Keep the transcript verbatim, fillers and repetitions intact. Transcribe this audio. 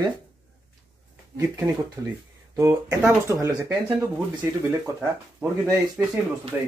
গিফ্টখিনি ক'ত থলি? তো এটা বস্তু ভাল লাগিছে, পেন চেনটো বহুত দিছে, এইটো বেলেগ কথা। মোৰ কিন্তু এই স্পেচিয়েল বস্তু।